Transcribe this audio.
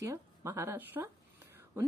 Maharashtra.